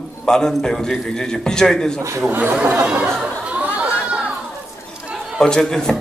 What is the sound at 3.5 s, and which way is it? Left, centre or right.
Chatter, right.